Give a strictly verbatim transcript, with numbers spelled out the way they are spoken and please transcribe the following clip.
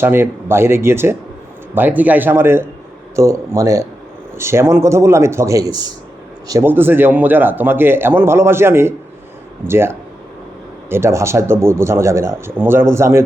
স্বামী বাইরে গিয়েছে, বাইরে থেকে আইসা আমারে তো মানে সে এমন কথা বললো, আমি থক হয়ে গেছি। সে বলতেছে যে উম্মু জারা, তোমাকে এমন ভালোবাসি আমি যে এটা ভাষায় তো বোঝানো যাবে না। উম্মু জারা বলছে আমি।